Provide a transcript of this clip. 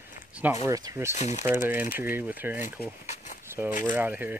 It's not worth risking further injury with her ankle, so we're out of here.